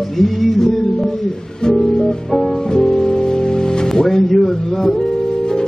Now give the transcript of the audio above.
Easy to live when you're in love.